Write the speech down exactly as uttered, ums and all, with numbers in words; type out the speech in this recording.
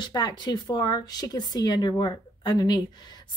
Back too far, she could see under underneath.